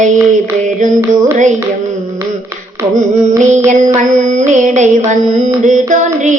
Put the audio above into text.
பெருந்துறையும் புண்ணியன் மண்ணிடை வந்து தோன்றி.